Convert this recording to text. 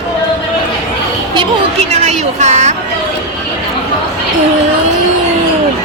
พี่ภูกินอะไรอยู่คะ โอ้